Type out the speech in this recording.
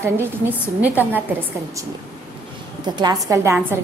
వాటన్నిటిని సున్నితంగా తిరస్కరించింది. ఇక క్లాసికల్ డాన్సర్.